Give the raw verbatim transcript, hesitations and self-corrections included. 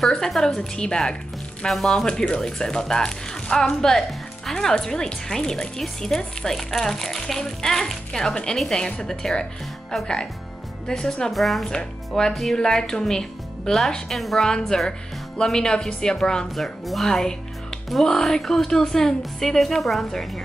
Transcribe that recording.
First, I thought it was a tea bag. My mom would be really excited about that. Um, but I don't know, it's really tiny. Like, do you see this? It's like, oh, okay, I can't even, eh, can't open anything. I just have to tear it. Okay, this is no bronzer. Why do you lie to me? Blush and bronzer. Let me know if you see a bronzer. Why? Why, Coastal Scents? See, there's no bronzer in here.